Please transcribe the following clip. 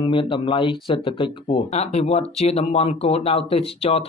មានតម្លៃសេដ្ឋកិច្ចខ្ពស់ អភិវឌ្ឍជាតំបន់គោលដៅទេសចរណ៍។